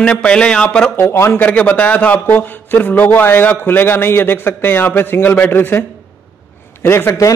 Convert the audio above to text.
हमने पहले यहाँ पर ऑन करके बताया था आपको, सिर्फ लोगो आएगा, खुलेगा नहीं। ये देख सकते हैं यहाँ पे सिंगल बैटरी से, ये देख सकते हैं।